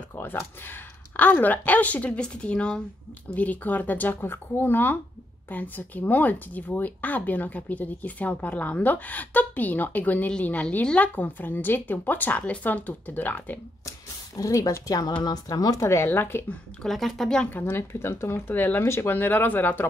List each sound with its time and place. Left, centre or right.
0.1 s speech: left
13.8 s speech: left
16.8 s speech: centre
17.5 s speech: left